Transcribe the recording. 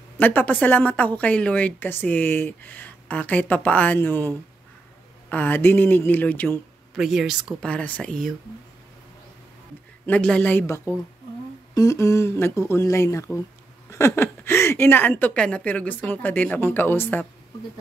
Nagpapasalamat ako kay Lord kasi kahit papaano dininig ni Lord yung prayers ko para sa iyo. Nagla-live ako. Nag-o-online ako. Inaantok ka na pero gusto mo pa din akong kausap.